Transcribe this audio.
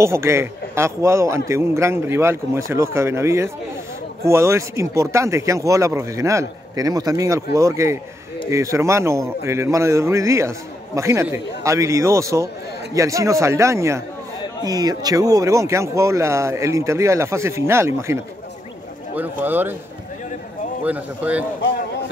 Ojo que ha jugado ante un gran rival como es el Oscar Benavides, jugadores importantes que han jugado la profesional. Tenemos también al jugador que su hermano, el hermano de Ruiz Díaz, imagínate, habilidoso, y Alcino Saldaña y Cheú Obregón, que han jugado el Interliga en la fase final, imagínate. Buenos jugadores, bueno, se fue.